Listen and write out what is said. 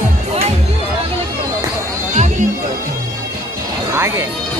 आगे।